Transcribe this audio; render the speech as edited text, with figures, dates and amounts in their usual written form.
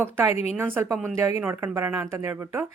ಹೋಗ್ತಾ ಇದೀವಿ, ಇನ್ನೊಂದು ಸ್ವಲ್ಪ ಮುಂದೆ ಹೋಗಿ ನೋಡ್ಕೊಂಡು ಬರೋಣ ಅಂತಂದು ಹೇಳ್ಬಿಟ್ಟು.